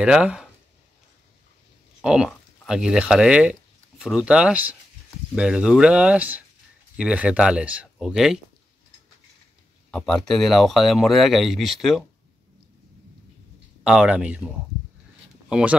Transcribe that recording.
Oma, aquí dejaré frutas, verduras y vegetales, ¿ok? Aparte de la hoja de morera que habéis visto ahora mismo. Vamos a